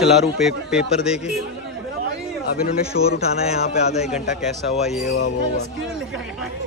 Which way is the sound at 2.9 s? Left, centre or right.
Left.